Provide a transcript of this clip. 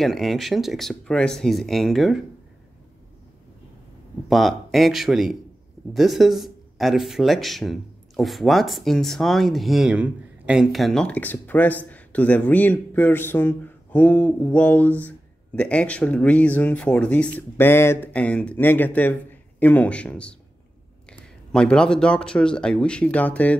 An action to express his anger, but actually this is a reflection of what's inside him and cannot express to the real person who was the actual reason for these bad and negative emotions. My beloved doctors, I wish you got it.